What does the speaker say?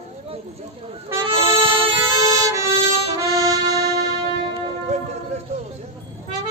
Cuenta de tres todos, ¿ya?